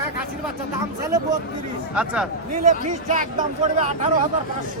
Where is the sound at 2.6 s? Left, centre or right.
Centre.